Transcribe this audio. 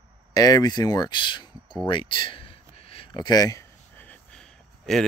Everything works great. Okay. It